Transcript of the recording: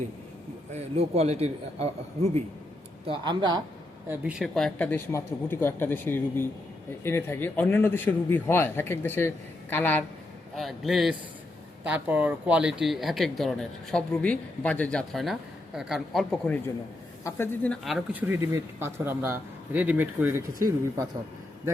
লো কোয়ালিটির রুবি। তো আমরা বিশ্বের কয়েকটা দেশ মাত্র, গুটি কয়েকটা দেশের রুবি এনে থাকি। অন্যান্য দেশের রুবি হয়, এক এক দেশের কালার, গ্লেস, তারপর কোয়ালিটি এক এক ধরনের। সব রুবি বাজারজাত হয় না, কারণ অল্প খনির জন্য। আপনাদের জন্য আরও কিছু রেডিমেড পাথর আমরা রেডিমেড করে রেখেছি, রুবি পাথর।